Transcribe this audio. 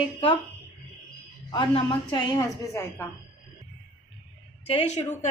1 cup और नमक चाहिए हस्बे जायका। चलिए शुरू।